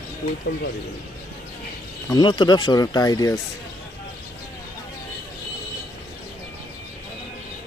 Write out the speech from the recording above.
কইতাম পারি না। আপনার তো ব্যবসার একটা আইডিয়া আছে।